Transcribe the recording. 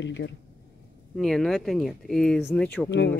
Не, ну это нет. И значок немножко.